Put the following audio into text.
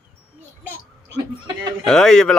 เฮ้ยอย่าไป